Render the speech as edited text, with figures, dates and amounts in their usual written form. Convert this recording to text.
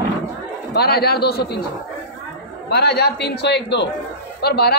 12,200 300, 12,301 2 और 12।